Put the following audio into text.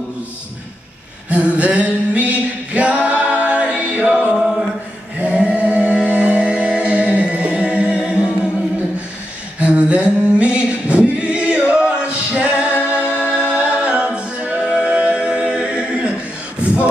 And let me guide your hand. And let me be your shelter.